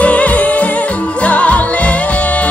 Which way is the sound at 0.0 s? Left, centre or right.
Left.